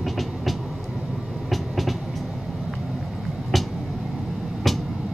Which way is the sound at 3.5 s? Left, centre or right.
Centre.